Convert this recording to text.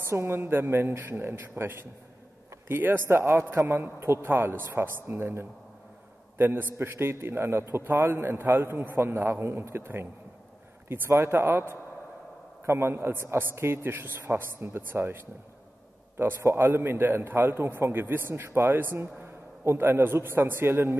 Verfassungen der Menschen entsprechen. Die erste Art kann man totales Fasten nennen, denn es besteht in einer totalen Enthaltung von Nahrung und Getränken. Die zweite Art kann man als asketisches Fasten bezeichnen, das vor allem in der Enthaltung von gewissen Speisen und einer substanziellen